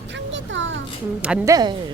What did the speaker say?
한 개 더. 안 돼.